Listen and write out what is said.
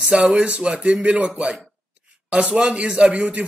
South و temple و quay. أسوان is a beautiful.